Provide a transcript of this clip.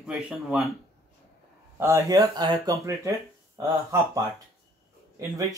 Equation 1. Here I have completed half part in which